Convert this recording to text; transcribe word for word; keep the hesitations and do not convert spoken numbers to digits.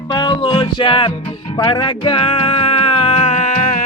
Получат по рогам.